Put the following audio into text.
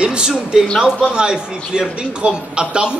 Insung tieng naupanghai fie clear ding khawm a tam.